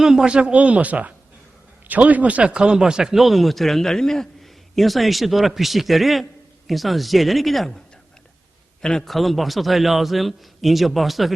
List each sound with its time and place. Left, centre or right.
0.0 s a man's voice: centre
8.8 s a man's voice: centre